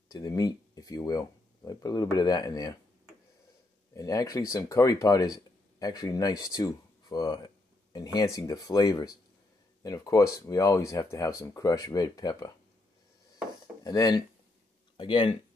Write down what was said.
to the meat, if you will. I put a little bit of that in there. And actually some curry powder is actually nice too for enhancing the flavors. And of course, we always have to have some crushed red pepper. And then, again,